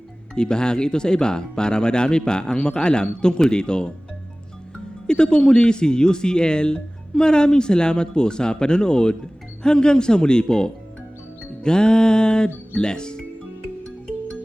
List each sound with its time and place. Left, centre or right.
0.3 s speech: left
5.0 s speech: left